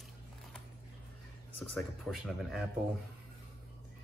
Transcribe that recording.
This looks like a portion of an apple.